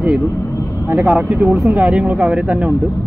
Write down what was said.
ചെയ്തു. അതിന്റെ കറക്റ്റ് ടൂൾസും കാര്യങ്ങളൊക്കെ അവരിൽ തന്നെ ഉണ്ട്.